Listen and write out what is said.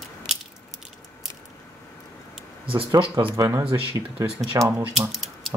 Застежка с двойной защитой, то есть сначала нужно